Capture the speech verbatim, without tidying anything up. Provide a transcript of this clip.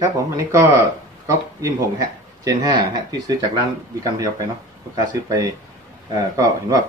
ครับผมอันนี้ก็ก๊อฟยี่หกฮะ Gen ห้าฮะที่ซื้อจากร้านบีกันพะเยาไปเนาะลูกค้าซื้อไป เอ่อก็เห็นว่า